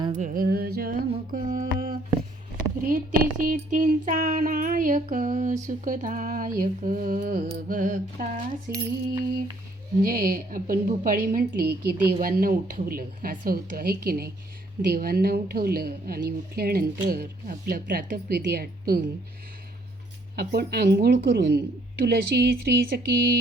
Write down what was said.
गजमुख, रिद्धी सिद्धींचा नायक, सुखदायक भक्तासी. म्हणजे आपण भूपाळी म्हटली की देवांना उठवलं असं होतं, आहे की नाही? देवांना उठवलं आणि उठल्यानंतर आपला प्रातःविधी आटपून आपण आंघोळ करून तुलसी श्री सखी.